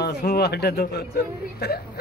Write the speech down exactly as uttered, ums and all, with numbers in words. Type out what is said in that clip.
वाटत.